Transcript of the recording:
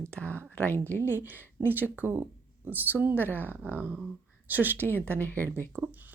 Rain lily ನಿಜಕ್ಕೂ ಸುಂದರ ಸೃಷ್ಟಿ ಅಂತಲೇ ಹೇಳಬೇಕು.